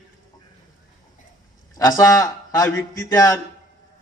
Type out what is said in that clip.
असा हा व्यक्ती त्या.